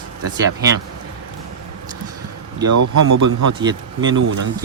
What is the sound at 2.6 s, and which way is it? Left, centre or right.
Speech, right.